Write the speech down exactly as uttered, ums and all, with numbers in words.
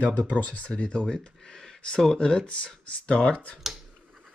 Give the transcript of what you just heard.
Up the process a little bit. So let's start.